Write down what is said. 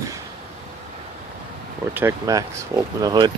Vortec Max. Open the hood.